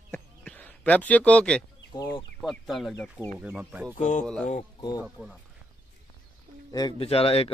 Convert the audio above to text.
Pepsi Coke है? Coke पता नहीं लगता, कोक है। Coca Cola. Coke Coca Cola. एक बेचारा एक।